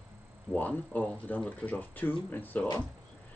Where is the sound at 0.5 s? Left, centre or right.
Left.